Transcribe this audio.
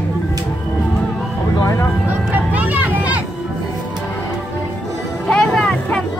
Are we going now? 10 out of 10. 10 out of 10.